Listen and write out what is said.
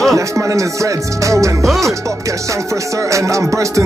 Left man in his reds, Irwin. Trip up, get shanked for certain. I'm bursting.